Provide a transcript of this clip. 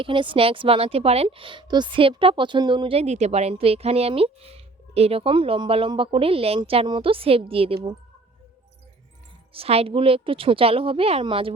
এখানে স্ন্যাক্স বানাতে পারেন। তো শেপটা পছন্দ অনুযায়ী দিতে পারেন। তো এখানে আমি এরকম লম্বা লম্বা করে ল্যাংচার মতো শেপ দিয়ে দেব। সাইডগুলো একটু ছোঁচালো হবে আর মাঝ।